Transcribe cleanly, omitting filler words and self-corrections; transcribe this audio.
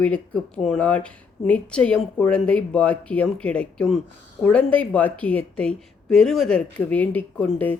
கோவிலுக்கு போனால் நிச்சயம் குழந்தை பாக்கியம் கிடைக்கும். குழந்தை பாக்கியத்தை பெறுவதற்கு வேண்டிக் கொண்டு.